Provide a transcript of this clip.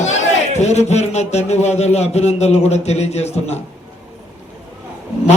పేరు పేరున ధన్యవాదాలు, అభినందనలు కూడా తెలియజేస్తున్నా.